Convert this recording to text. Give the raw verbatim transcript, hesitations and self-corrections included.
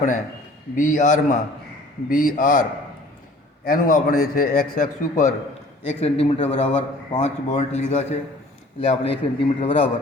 આપણે બી આરમાં B R એનું આપણે જે છે એક્સ અક્ષ ઉપર એક સેન્ટીમીટર બરાબર પાંચ વોલ્ટ લીધા છે, એટલે આપણે એક સેન્ટીમીટર બરાબર.